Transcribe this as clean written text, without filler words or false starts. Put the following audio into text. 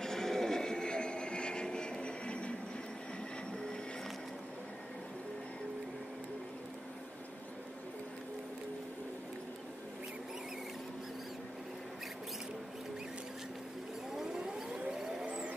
(no speech)